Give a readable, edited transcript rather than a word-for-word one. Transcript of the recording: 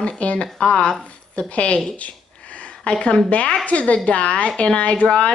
And off the page. I come back to the dot and I draw.